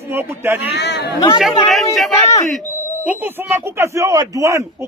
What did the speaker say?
Ukutali. Bushe mulenjeba ati ukufuma ku Kafue Ward 1.